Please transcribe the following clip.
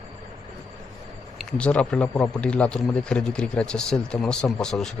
जर आपल्याला प्रॉपर्टी लातूरमध्ये खरेदी विक्री करायची असेल तर मला संपर्क साधू शकता.